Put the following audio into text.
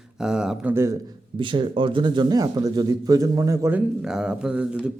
আপনাদের বিষয় অর্জনের জন্য আপনাদের যদি প্রয়োজন মনে করেন, আর আপনাদের যদি।